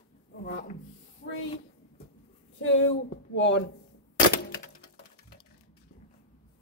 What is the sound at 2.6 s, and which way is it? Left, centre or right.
Speech, left.